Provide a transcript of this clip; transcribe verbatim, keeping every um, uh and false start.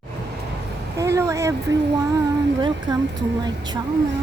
Hello everyone! Welcome to my channel.